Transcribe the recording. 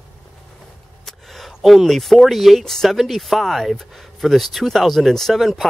Only $48.75 for this 2007